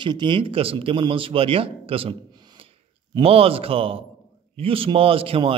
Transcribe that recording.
چھِ تِہِنٛدۍ قٕسم، تِمن منٛز چھِ واریاہ قٕسم۔ ماز کھاو، یُس ماز کھٮ۪وان۔